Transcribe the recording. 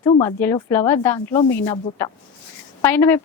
మధ్యలో ఫ్లవర్, దాంట్లో మీనా బుట్ట, పైన వైపు.